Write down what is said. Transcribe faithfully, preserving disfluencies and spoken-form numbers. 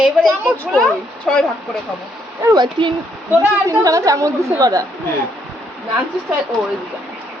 এবার এই কেকগুলো ছয় ভাগ করে খাবো। এ ভাই, তিন তোরা আর তিনখানা চামচ দিছে করা। আনছিস তাই? ও, এদিকে।